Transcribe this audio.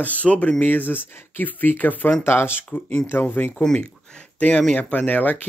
Sobremesas que fica fantástico, então vem comigo. Tenho a minha panela aqui.